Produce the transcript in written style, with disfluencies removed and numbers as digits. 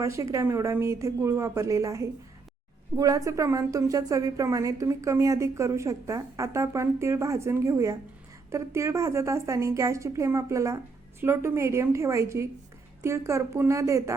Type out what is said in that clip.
125 gram एवढा मी इथे गूळ वापरलेला आहे. गुळाचं प्रमाण तुमच्या चवीप्रमाणे तुम्ही कमी अधिक करू शकता. आता आपण तीळ भाजून घेऊया. तर तीळ भाजत असताना गॅसची फ्लेम आपल्याला slow to medium ठेवायची. तीळ करपू न देता.